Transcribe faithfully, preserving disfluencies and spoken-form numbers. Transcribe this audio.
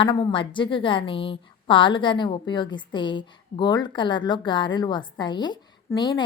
మనము మజ్జిగ కానీ పాలు కానీ ఉపయోగిస్తే గోల్డ్ కలర్లో గారెలు వస్తాయి. నేను.